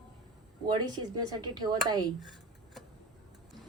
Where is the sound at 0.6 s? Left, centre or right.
Centre.